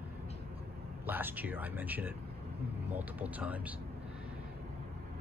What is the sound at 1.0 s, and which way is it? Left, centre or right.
Speech, centre.